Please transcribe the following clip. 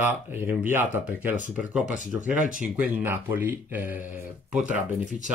Rinviata perché la Supercoppa si giocherà il 5, il Napoli potrà beneficiare.